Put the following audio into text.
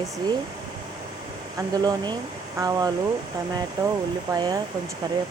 వేసి అందులోని ఆవాలు, టమాటో, ఉల్లిపాయ, కొంచెం కరివేపాకు.